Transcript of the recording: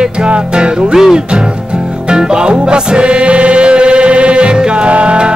Quero ir, uba, uba seca.